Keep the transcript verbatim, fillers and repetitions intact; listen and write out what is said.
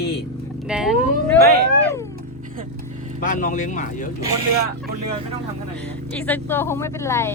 เดิน ไม่ บ้านน้องเลี้ยงหมาเยอะอยู่ บนเรือบนเรือไม่ต้องทำขนาดนี้ อีกสักตัวคงไม่เป็นไร